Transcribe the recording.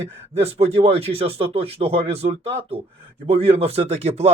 Не сподіваючись остаточного результату, ймовірно, все-таки план.